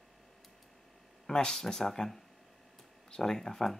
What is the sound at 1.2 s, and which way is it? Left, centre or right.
Speech, centre.